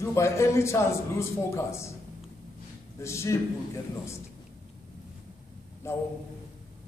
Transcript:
You by any chance lose focus, the sheep will get lost. Now,